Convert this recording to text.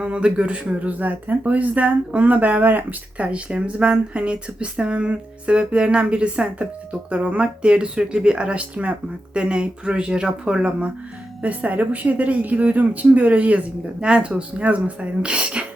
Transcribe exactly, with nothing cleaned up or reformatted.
Onunla da görüşmüyoruz zaten. O yüzden onunla beraber yapmıştık tercihlerimizi. Ben hani tıp istememin sebeplerinden birisi hani tabii ki doktor olmak. Diğeri de sürekli bir araştırma yapmak, deney, proje, raporlama vesaire. Bu şeylere ilgi duyduğum için biyoloji yazayım dedim. Lanet olsun, yazmasaydım keşke.